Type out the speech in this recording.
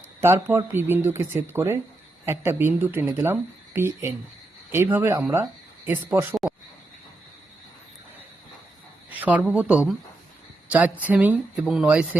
তারপর পি বিন্দুকে ছেদ করে একটা বিন্দু টেনে দিলাম PN। এইভাবে আমরা স্পর্শ সর্বপ্রথম 4 সেমি এবং 9 সেমি।